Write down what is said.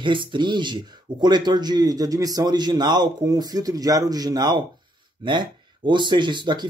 Restringe o coletor de admissão original com o filtro de ar original, né? Ou seja, isso daqui